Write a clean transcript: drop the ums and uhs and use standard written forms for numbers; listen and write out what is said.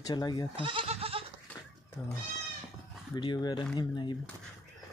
चला गया था तो वीडियो वगैरह नहीं बनाई।